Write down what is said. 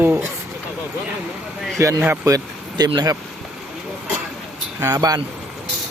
เขื่อนนะครับ เปิดเต็มเลยครับ หาบ้าน